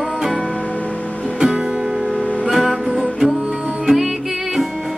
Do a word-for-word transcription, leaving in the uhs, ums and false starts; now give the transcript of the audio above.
Bago pumikit.